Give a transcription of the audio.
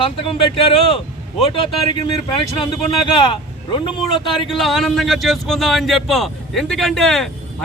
సంతకం పెట్టారు. 1వ తారీఖున మీరు పెన్షన్ అందుకున్నాక 2, 3వ తారీఖుల్లో ఆనందంగా చేసుకుందాం అని చెప్పాం. ఎందుకంటే